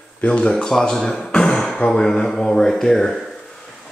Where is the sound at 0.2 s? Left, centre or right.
Centre.